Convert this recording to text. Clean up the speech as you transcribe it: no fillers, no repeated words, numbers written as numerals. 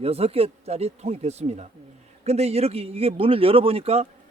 6개짜리 통이 됐습니다. 근데 이렇게 이게 문을 열어보니까.